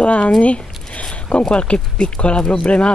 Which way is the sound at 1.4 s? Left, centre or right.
Left.